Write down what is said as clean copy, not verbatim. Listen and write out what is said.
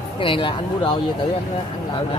Cái này là anh mua đồ gì tự anh làm?